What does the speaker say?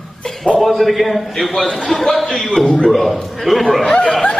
What was it again? It was, what do you... Oeuvre. Oeuvre, yeah.